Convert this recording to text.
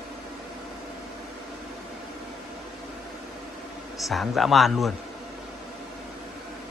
Sáng dã man luôn.